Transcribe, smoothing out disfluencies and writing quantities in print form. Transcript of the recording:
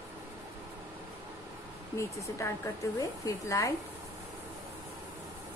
नीचे से डार्क करते हुए फिर लाइट।